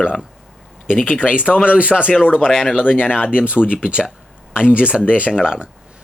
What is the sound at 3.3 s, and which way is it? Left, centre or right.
Speech, right.